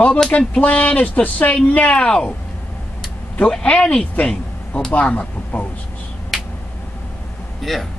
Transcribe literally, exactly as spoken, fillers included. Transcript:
Republican plan is to say no to anything Obama proposes. Yeah.